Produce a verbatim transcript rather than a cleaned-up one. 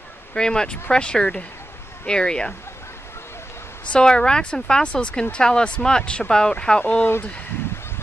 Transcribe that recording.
Very much pressured area. So our rocks and fossils can tell us much about how old